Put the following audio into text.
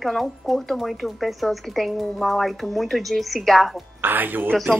Eu não curto muito pessoas que têm um mau hálito muito de cigarro. Ai, eu odeio. Eu sou